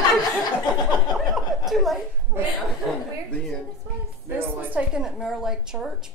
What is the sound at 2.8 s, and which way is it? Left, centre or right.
Chuckle, centre.